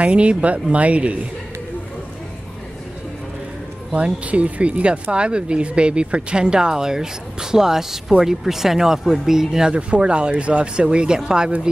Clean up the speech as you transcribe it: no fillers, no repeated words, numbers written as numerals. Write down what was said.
Tiny but mighty. 1, 2, 3. You got 5 of these, baby, for $10 plus 40% off would be another $4 off. So we get 5 of these.